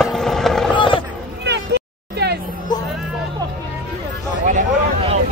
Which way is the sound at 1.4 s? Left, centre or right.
Right.